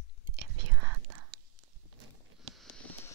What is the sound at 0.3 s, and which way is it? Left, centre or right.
Whispering, right.